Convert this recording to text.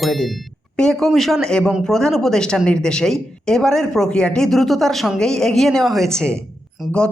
করে দিন। Pay commission এবং প্রধান উপদেষ্টার নির্দেশেই এবারের প্রক্রিয়াটি দ্রুততার সঙ্গেই এগিয়ে নেওয়া হয়েছে। গত